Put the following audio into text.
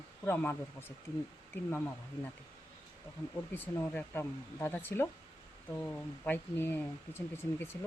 পুরা মারধর করছে তিন মামা ভাগিনাতে। তখন ওর পিছনে ওর একটা দাদা ছিল, তো বাইক নিয়ে পিছন পিছন গেছিলো।